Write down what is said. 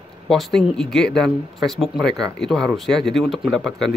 Posting IG dan Facebook mereka itu harus ya. Jadi untuk mendapatkan